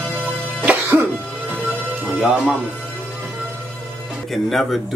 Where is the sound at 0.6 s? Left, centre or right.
Right.